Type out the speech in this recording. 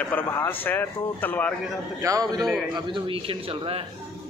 प्रभास है तो तलवार के साथ तो जाओ, अभी तो वीकेंड चल रहा है।